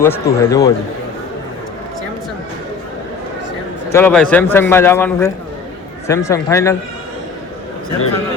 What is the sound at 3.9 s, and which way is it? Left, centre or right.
A man's voice, centre.